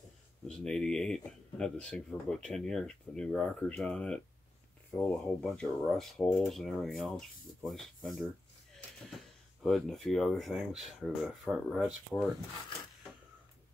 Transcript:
It was an 88. Had this thing for about 10 years. Put new rockers on it. Filled a whole bunch of rust holes and everything else. Replaced the fender hood and a few other things, or the front ride support.